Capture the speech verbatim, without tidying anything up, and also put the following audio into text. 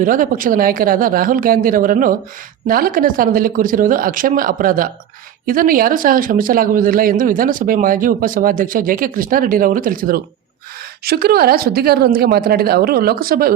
ವಿರೋಧ ಪಕ್ಷದ ನಾಯಕರಾದ ರಾಹುಲ್ ಗಾಂಧಿರವರನ್ನು ನಾಲ್ಕನೇ ಸ್ಥಾನದಲ್ಲಿ ಕೂರಿಸಿರುವುದು ಅಕ್ಷಮ್ಯ ಅಪರಾಧ. ಇದನ್ನು ಯಾರೂ ಸಹ ಕ್ಷಮಿಸಲಾಗುವುದಿಲ್ಲ ಎಂದು ವಿಧಾನಸಭೆ ಮಾಜಿ ಉಪಸಭಾಧ್ಯಕ್ಷ ಜೆ ಕೆ ಕೃಷ್ಣಾರೆಡ್ಡಿರವರು ತಿಳಿಸಿದರು. ಶುಕ್ರವಾರ ಸುದ್ದಿಗಾರರೊಂದಿಗೆ ಮಾತನಾಡಿದ ಅವರು, ಲೋಕಸಭೆ.